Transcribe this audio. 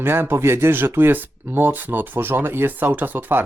Miałem powiedzieć, że tu jest mocno otworzone i jest cały czas otwarte.